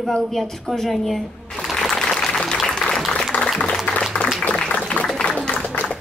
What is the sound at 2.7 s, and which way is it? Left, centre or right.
Applause, centre.